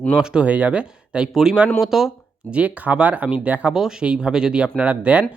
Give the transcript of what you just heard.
নষ্ট হয়ে যাবে। তাই পরিমাণ মতো যে খাবার আমি দেখাবো সেইভাবে যদি আপনারা দেন।